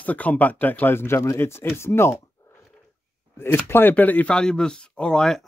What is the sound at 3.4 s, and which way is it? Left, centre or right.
Speech, left.